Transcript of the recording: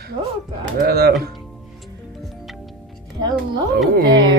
Oh, God. Hello. Hello there.